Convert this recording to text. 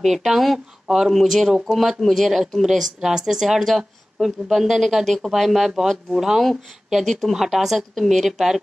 बेटा हूँ और मुझे रोको मत, मुझे तुम रास्ते से हट जाओ। बंदर ने कहा देखो भाई, मैं बहुत बूढ़ा हूँ, यदि तुम हटा सकते तो मेरे पैर।